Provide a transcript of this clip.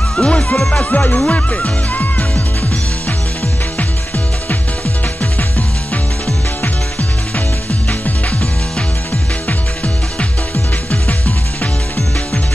Whistle and massive, are you with me?